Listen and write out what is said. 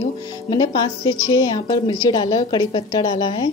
मैंने 5 से 6 यहाँ पर मिर्ची डाला है और कड़ी पत्ता डाला है।